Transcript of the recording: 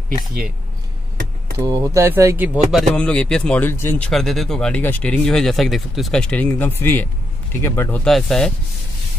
Piece ये। तो होता ऐसा है कि बहुत बार जब हम लोग APS module change कर देते हैं तो गाड़ी का स्टीयरिंग जो है, जैसा कि देख सकते हो, इसका स्टीयरिंग एकदम फ्री है, ठीक है। बट होता ऐसा है।